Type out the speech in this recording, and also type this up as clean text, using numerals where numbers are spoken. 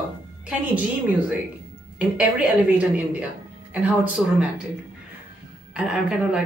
Kenny G music in every elevator in India and how it's so romantic. And I'm kind of like,